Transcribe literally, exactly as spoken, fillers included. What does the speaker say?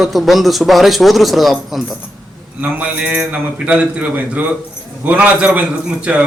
ಇವತ್ತು ಬಂದು ಶುಭ ಹಾರೈಸಿ ಹೋದ್ರು ಸರ್ ಅಂತ. ನಮ್ಮಲ್ಲಿ ನಮ್ಮ ಪೀಠಾಧಿಪತಿಗಳು ಬಂದಿದ್ರು, ಗೋನಾಳಾಚಾರ ಬಂದಿದ್ರು, ಮುಚ್ಚ.